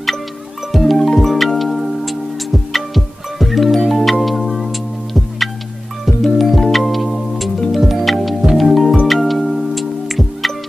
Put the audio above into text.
(no speech)